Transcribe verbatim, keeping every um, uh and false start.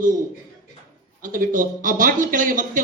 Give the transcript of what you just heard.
ಅಂತ ಬಿಟ್ಟು ಆ ಬಾಟ್ಲ್ ಕೆಳಗೆ ಮತ್ತೆ.